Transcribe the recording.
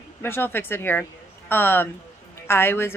Michelle Fixit here. I was